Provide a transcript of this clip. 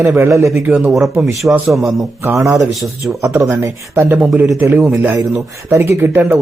വെള്ളം ലഭിക്കുമെന്ന് ഉറപ്പും വിശ്വാസവും വന്നു. കാണാതെ വിശ്വസിച്ചു. അത്ര തന്നെ. തന്റെ മുമ്പിൽ ഒരു തെളിവുമില്ലായിരുന്നു. തനിക്ക് കിട്ടേണ്ട.